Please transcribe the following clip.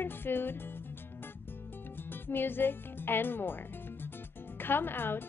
Food, music, and more. Come out.